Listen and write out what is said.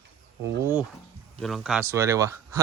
โอ้ ยนหลังคาสวยเลยวะ